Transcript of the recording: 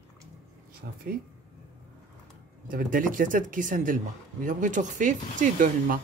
صافي دابا دالي 3 كيسان د الماء، الا بغيتو خفيف زيدوه الماء.